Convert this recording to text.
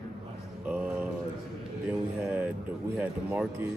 Then we had DeMarcus.